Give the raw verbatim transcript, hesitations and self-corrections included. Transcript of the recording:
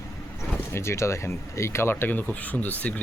এই যেটা দেখেন, এই কালারটা কিন্তু খুব সুন্দর, সি।